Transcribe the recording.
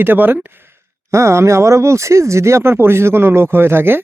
দিতে পারেন। হ্যাঁ, আমি আবারও বলছি, যদি আপনার পরিচিত কোনো লোক হয়ে থাকে।